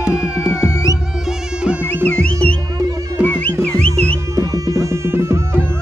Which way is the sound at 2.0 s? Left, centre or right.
Left.